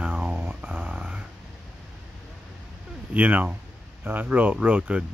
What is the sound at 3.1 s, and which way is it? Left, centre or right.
Speech, right.